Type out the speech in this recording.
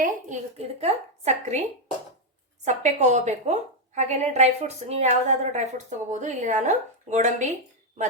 ಈಗ ಇದಕ್ಕೆ ಸಕ್ರೆ, ಸಪ್ಪೆ ಕೋವಾ ಬೇಕು. ಹಾಗೆಯೇ ಡ್ರೈ ಫ್ರೂಟ್ಸ್, ನೀವು ಯಾವುದಾದ್ರೂ ಡ್ರೈ ಫ್ರೂಟ್ಸ್ ತೊಗೋಬೋದು. ಇಲ್ಲಿ ನಾನು ಗೋಡಂಬಿ.